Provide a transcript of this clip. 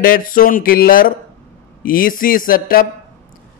Dead zone killer, easy setup.